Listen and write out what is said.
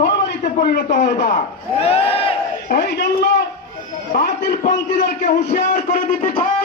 ঘরবাড়িতে পরিণত হয়ে যায়। এই জন্য বাতিল পন্থীদেরকে হুঁশিয়ার করে দিতে চাই।